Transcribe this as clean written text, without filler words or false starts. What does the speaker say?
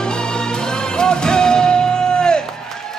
오케이.